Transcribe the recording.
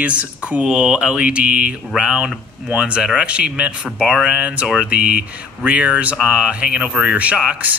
These cool LED round ones that are actually meant for bar ends or the rears hanging over your shocks.